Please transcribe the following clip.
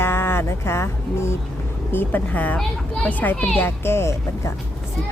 านะคะ มีปัญหาก็ใช้ปัญญาแก้มันก็สิ